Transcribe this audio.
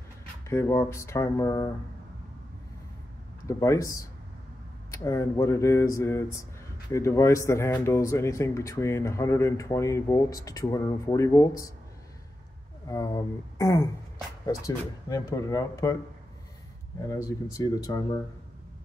Pavox timer device. And what it is, it's a device that handles anything between 120 volts to 240 volts. Has an input and output. And as you can see, the timer.